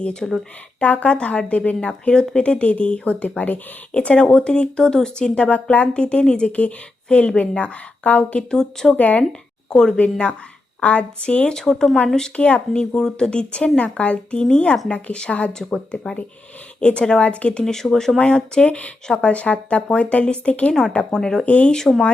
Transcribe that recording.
চলুন। টাকা ধার দেবেন না, ফেরত পেতে দেরি হতে পারে। এছাড়া অতিরিক্ত দুশ্চিন্তা বা ক্লান্তিতে নিজেকে ফেলবেন না। কাউকে তুচ্ছ জ্ঞান করবেন না। আজ যে ছোট মানুষকে আপনি গুরুত্ব দিচ্ছেন না, কাল তিনিই আপনাকে সাহায্য করতে পারে। এছাড়াও আজকের দিনে শুভ সময় হচ্ছে সকাল 7:45 থেকে 9:15। এই সময়।